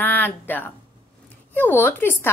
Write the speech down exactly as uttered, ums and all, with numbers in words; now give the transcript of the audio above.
Nada. E o outro está